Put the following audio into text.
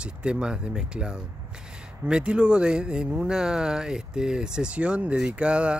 Sistemas de mezclado. Me metí luego en una sesión dedicada